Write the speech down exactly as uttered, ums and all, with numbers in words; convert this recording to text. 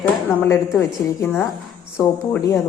നമ്മളെടുത്ത് വെച്ചിരിക്കുന്ന സോപ്പ് പൊടി.